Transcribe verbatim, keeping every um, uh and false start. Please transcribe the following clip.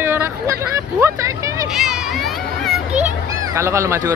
Ora kuat abot saiki. Kalau kalau maju.